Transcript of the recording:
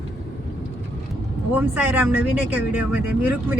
ओम साईराम. नवीन एका व्हिडिओमध्ये मी रुक्मिणी.